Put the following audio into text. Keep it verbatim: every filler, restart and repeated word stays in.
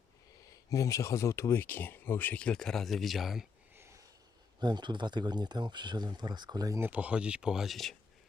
Wiem, że chodzą tu byki, bo już się kilka razy widziałem. Byłem tu dwa tygodnie temu, przyszedłem po raz kolejny pochodzić, połazić.